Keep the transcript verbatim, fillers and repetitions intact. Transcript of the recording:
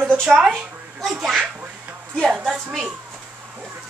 Wanna go try? Like that? Yeah, that's me.